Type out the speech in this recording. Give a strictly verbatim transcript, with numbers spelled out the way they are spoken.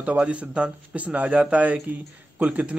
मानवतावादी सिद्धांत। प्रश्न आ जाता है कि कुल कितनी।